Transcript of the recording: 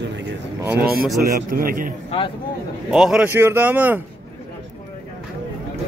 Omonmisiz? Bo'lyaptimi aka? Oxiri shu yerdami?